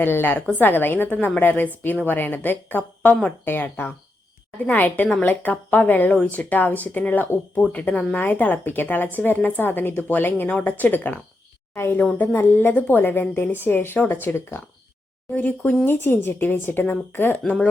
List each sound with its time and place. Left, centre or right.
0.0 s a woman's voice: left